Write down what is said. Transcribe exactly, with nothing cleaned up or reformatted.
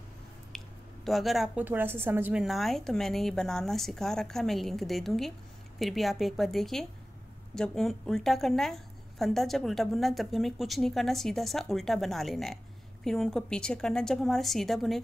तो अगर आपको थोड़ा सा समझ में ना आए तो मैंने ये बनाना सिखा रखा, मैं लिंक दे दूँगी, फिर भी आप एक बार देखिए। जब ऊन उल्टा करना है, फंदा जब उल्टा बुनना है तब हमें कुछ नहीं करना, सीधा सा उल्टा बना लेना है। फिर ऊन को पीछे करना है। जब हमारा सीधा बुनेगा।